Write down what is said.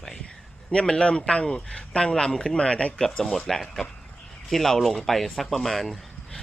เนี่ยมันเริ่มตั้งลำขึ้นมาได้เกือบจะหมดแล้วกับ ที่เราลงไปสักประมาณ